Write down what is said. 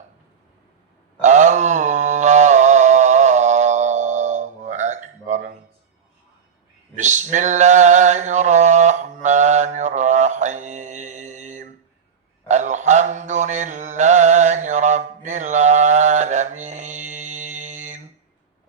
Allahu Akbar. Bismillahirrahmanirrahim. Alhamdulillahi Rabbil Alamin.